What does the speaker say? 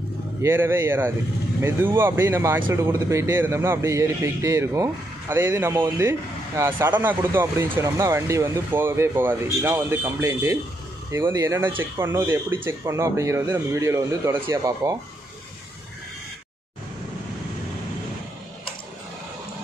ஏறவே ஏறாது. மெதுவாக அப்படியே நம்ம ஆக்சிலேட்டர் கொடுத்து போயிட்டே இருந்தோம்னா அப்படியே ஏறி போய்கிட்டே இருக்கும். அதே இது நம்ம வந்து சடனாக கொடுத்தோம் அப்படின்னு சொன்னோம்னா வண்டி வந்து போகவே போகாது. இதுதான் வந்து கம்ப்ளைண்ட்டு. இதுக்கு வந்து என்னென்ன செக் பண்ணணும், இது எப்படி செக் பண்ணணும் அப்படிங்கிறத வந்து நம்ம வீடியோவில் வந்து தொடர்ச்சியாக பார்ப்போம்.